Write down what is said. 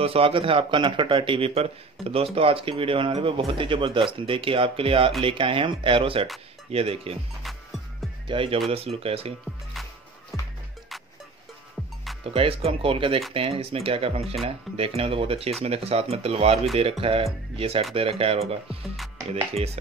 तो स्वागत है आपका नटखट टीवी पर। तो दोस्तों आज की वीडियो होने वाली है बहुत ही ज़बरदस्त। देखिए आपके लिए लेके आए हैं हम एरो सेट। ये देखिए क्या ही ज़बरदस्त लुक है इसकी। तो गाइस इसको हम खोल के देखते हैं इसमें क्या क्या फंक्शन है। देखने में तो बहुत अच्छी है। इसमें देखो साथ में तलवार भी दे रखा है, ये सेट दे रखा है एरो का। ये देखिए।